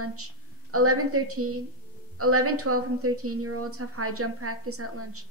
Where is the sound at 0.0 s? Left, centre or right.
Right.